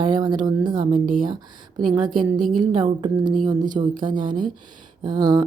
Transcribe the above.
വന്നിട്ട് ഒന്ന് കമൻറ്റ് ചെയ്യുക. അപ്പോൾ നിങ്ങൾക്ക് എന്തെങ്കിലും ഡൗട്ട് ഉണ്ടെന്നുണ്ടെങ്കിൽ ഒന്ന് ചോദിക്കുക. ഞാൻ.